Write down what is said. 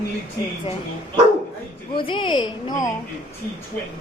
এই যে গুজি, নো।